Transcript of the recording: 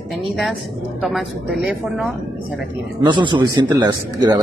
Detenidas, toman su teléfono y se retiran. ¿No son suficientes las grabaciones?